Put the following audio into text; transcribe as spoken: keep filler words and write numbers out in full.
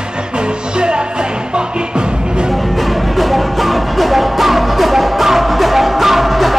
Should I say fuck it?